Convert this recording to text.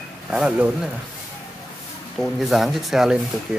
Khá là lớn này, tôn cái dáng chiếc xe lên cực kỳ.